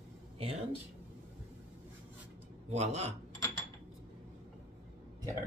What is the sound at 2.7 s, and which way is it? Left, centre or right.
Speech, right.